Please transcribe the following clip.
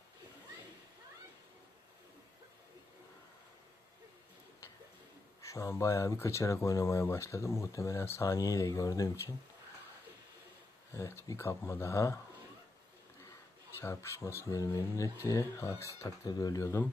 Şu an bayağı bir kaçarak oynamaya başladım. Muhtemelen saniyeyi de gördüğüm için. Evet, bir kapma daha. Çarpışması beni memnun etti. Aksi takdirde ölüyordum.